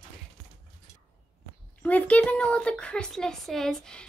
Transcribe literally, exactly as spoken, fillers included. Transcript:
We've given all the chrysalises.